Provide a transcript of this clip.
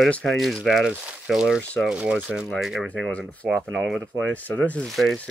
I just kind of used that as filler so it wasn't like everything wasn't flopping all over the place. So this is basically